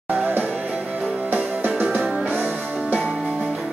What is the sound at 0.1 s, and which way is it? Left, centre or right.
Music, right.